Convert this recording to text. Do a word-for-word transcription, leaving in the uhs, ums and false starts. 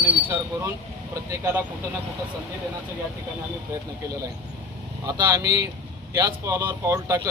विचार करून प्रत्येकाला कुठं ना कुठं संधी देण्याचा या ठिकाणी आम्ही प्रयत्न केलेला आहे. आता आम्ही त्याच पावलावर पाऊल टाकत.